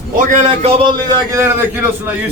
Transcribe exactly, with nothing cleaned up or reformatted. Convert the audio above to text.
O gelen kabal lidakilere de kilosuna yüz.